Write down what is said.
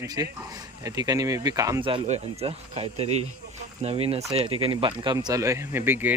या ठिकाणी may be काम चालू आहे यांचं, काहीतरी नवीन असं या ठिकाणी बांधकाम चालू आहे, may be gate.